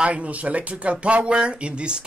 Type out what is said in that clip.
Minus electrical power, in this